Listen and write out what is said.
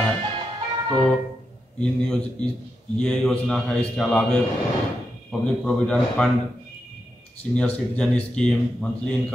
है। तो ये योजना है। इसके अलावा public provident fund, senior citizen scheme, monthly income।